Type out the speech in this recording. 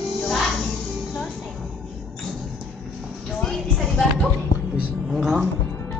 Kak, sini bisa dibantu? Bisa. Enggak.